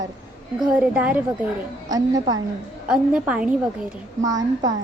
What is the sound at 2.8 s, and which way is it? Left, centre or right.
Speech, centre.